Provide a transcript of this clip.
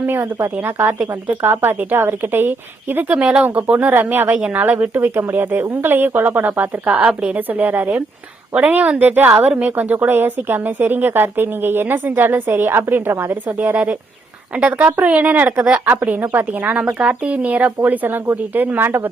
வந்து பார்த்தீங்கன்னா கார்த்திக் வந்துட்டு காப்பாற்றிட்டு அவர்கிட்ட இதுக்கு மேலே உங்கள் பொண்ணு ரம்யாவை என்னால் விட்டு வைக்க முடியாது, உங்களையே கொலை பண்ண பார்த்துருக்கா அப்படின்னு சொல்லிடுறாரு. உடனே வந்துட்டு அவருமே கொஞ்சம் கூட யோசிக்காம சரிங்க கார்த்திக், நீங்கள் என்ன செஞ்சாலும் சரி அப்படின்ற மாதிரி சொல்லிடுறாரு. அண்ட் அதுக்கப்புறம் என்ன நடக்குது அப்படின்னு பார்த்தீங்கன்னா நம்ம கார்த்திக் நேராக போலீஸ் எல்லாம் கூட்டிகிட்டு மண்டபத்துக்கு.